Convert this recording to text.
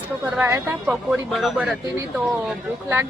નાસ્તો કરવા આવ્યા હતા, પકોડી બરોબર હતી નહીં તો ભૂખ લાગી.